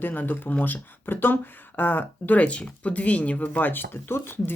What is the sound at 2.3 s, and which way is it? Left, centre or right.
Speech, left.